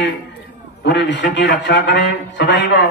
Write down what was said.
पूरे विश्व की रक्षा करें सदैव।